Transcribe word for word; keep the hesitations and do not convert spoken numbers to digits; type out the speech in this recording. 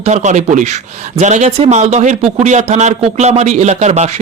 উদ্ধার করে পুলিশ। জানা গেছে, মালদহের পুখুরিয়া থানার কোকলামারি এলাকার বাসিন্দা।